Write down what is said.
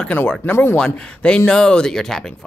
Going to work. Number one, they know that you're tapping phone.